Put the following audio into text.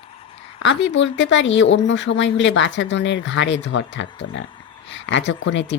আমি বলতে পারি অন্য সময় হলে বাছাধনের ঘাড়ে ধর থাকতো না। এতক্ষণে তিনি।